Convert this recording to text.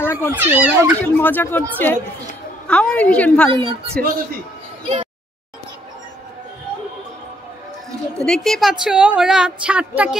খেলা করছে, ওরাও ভীষণ মজা করছে, আমারও ভীষণ ভালো লাগছে। তো দেখতেই পাচ্ছ ওরা ছাদটাকে।